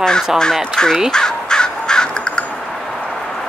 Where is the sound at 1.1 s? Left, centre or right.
Centre.